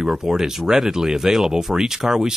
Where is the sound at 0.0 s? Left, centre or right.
Centre.